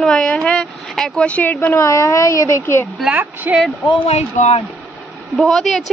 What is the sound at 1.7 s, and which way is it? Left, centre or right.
Speech, left.